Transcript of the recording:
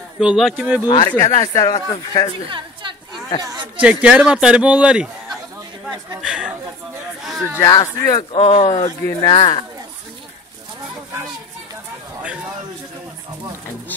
Yolla kime bulursun. Arkadaşlar bakın. Çekerim atarım onları. Sıcağı yok o günah.